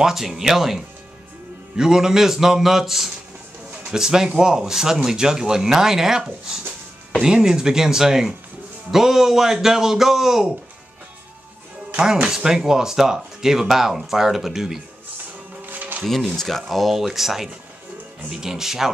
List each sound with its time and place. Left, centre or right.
0.0 s speech: centre
11.9 s speech: centre
15.6 s music: right
16.0 s speech: centre